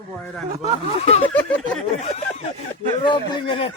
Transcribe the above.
പോയൊരു അനുഭവം. യൂറോപ്പിൽ ഇങ്ങനെ.